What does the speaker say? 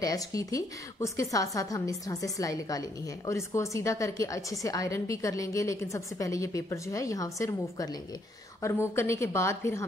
Attach की थी उसके साथ साथ हमने इस तरह से सिलाई लगा लेनी है और इसको सीधा करके अच्छे से आयरन भी कर लेंगे। लेकिन सबसे पहले ये पेपर जो है यहाँ से रिमूव कर लेंगे और रिमूव करने के बाद फिर हम।